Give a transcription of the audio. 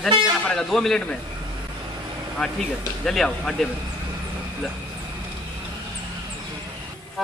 जल्दी जाना पड़ेगा, 2 मिनट में। हाँ ठीक है, जल्दी आओ अड्डे में। ले।